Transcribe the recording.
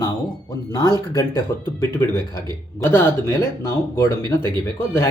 ನಾವು ಒಂದು 4 ಗಂಟೆ ಹೊತ್ತು ಬಿಟ್ಟು ಬಿಡಬೇಕು ಹಾಗೆ. ಅದಾದ ಮೇಲೆ ನಾವು ಗೋಡಂಬಿನ ತೆಗಿಬೇಕು. ಅದು.